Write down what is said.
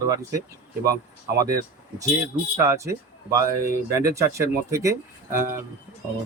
বাড়িতে এবং আমাদের যে রুটটা আছে বা ব্যান্ডেল চার্চের মধ্যে থেকে।